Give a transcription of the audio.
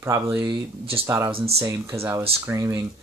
Probably just thought I was insane because I was screaming.